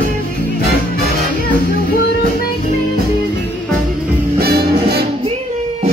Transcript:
Yes, it would make me believe.